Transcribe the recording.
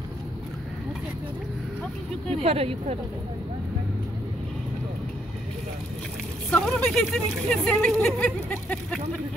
Nasıl yapıyoruz? Hafif yukarıya. Yukarı yukarı. Sabunumu getirin, kesemedim.